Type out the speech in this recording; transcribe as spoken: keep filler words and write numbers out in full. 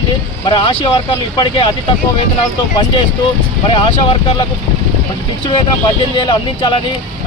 మరి ఆశా వర్కర్లు ఇప్పటికే అతి తక్కువ వేతనాలతో పనిచేస్తూ, మరి ఆశా వర్కర్లకు ఫిక్స్డ్ వేతనం పద్దెనిమిది వేలు అందించాలని.